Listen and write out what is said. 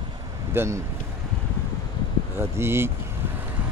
إذا غادي.